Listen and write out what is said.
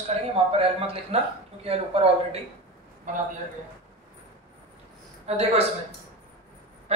करेंगे, वहां पर एल मत लिखना क्योंकि एल ऊपर ऑलरेडी बना दिया गया। अब देखो इसमें।